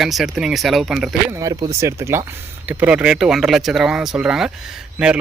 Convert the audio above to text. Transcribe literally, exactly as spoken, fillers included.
எடுத்து நீங்கள் செலவு பண்ணுறதுக்கு இந்த மாதிரி புதுசு எடுத்துக்கலாம். டிப்பரோட ரேட்டு ஒன்றரை லட்ச ரூபா சொல்கிறாங்க. நேரில்.